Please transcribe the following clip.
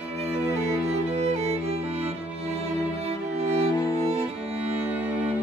(no speech)